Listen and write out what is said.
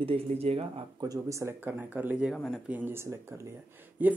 देख लीजिएगा, आपको जो भी सेलेक्ट करना है कर लीजिएगा। मैंने PNG select कर लिया है। ये।